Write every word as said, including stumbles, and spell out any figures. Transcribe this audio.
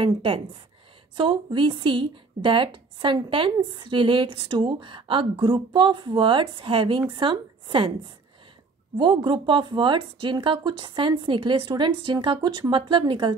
Sentence. So we see that sentence relates to a group of words having some sense. वो group of words जिनका कुछ sense निकले students, जिनका कुछ मतलब निकलता।